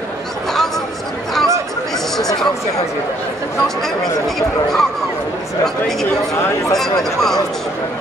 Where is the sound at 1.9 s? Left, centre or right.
Centre.